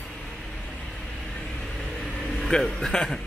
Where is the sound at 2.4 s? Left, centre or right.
Centre.